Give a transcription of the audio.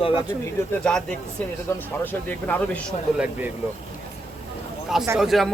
আপনি ভিডিওতে যা দেখতেছেন এটা যখন সরাসরি দেখবেন আরো বেশি সুন্দর লাগবে এগুলো। কাজটাও যেমন।